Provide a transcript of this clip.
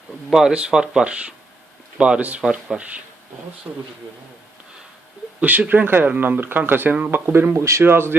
Bariz fark var. Bariz fark var. Daha sarı duruyor lan. Işık renk ayarındandır kanka. Senin bak bu benim bu ışığı az diye.